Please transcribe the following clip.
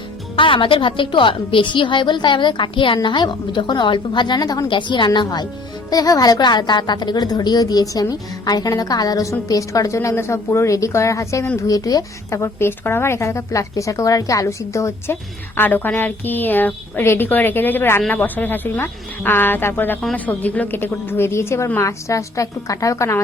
আর আমাদের ভাতটা একটু বেশি হয় বলে তাই আমাদের কাঠে রান্না হয়, যখন অল্প ভাত রান্না তখন গ্যাসেই রান্না হয়। তো দেখো ভালো করে তাড়াতাড়ি করে ধরিয়েও দিয়েছি আমি। আর এখানে দেখো আদা রসুন পেস্ট করার জন্য একদম সব পুরো রেডি করা আছে, একদম ধুয়ে টুয়ে তারপর পেস্ট করা হয়। এখানে দেখো plus pressure cooker আর কি আলু সিদ্ধ হচ্ছে। আর ওখানে আর কি রেডি করে রেখে দিয়েছে, রান্না বসাবে শাশুড়ি মা। আর তারপর দেখো ওখানে সবজিগুলো কেটে কুটে ধুয়ে দিয়েছে। এবার মাছ টাছটা একটু কাটা হবে, কারণ।